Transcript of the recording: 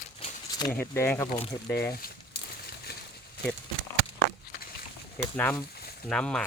นี่เห็ดแดงครับผมเห็ดแดง เห็ดน้ำหมาก